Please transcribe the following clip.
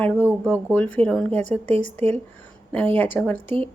आडवं उभं गोल फिरवून घ्यायचं, तेच तेल याच्यावरती.